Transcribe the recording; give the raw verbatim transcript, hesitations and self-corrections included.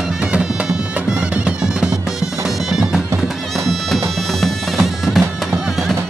(no speech)